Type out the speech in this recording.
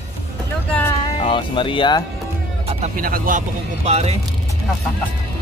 Hello guys! Oh, si Maria. At ang pinakagwapo kong kumpare.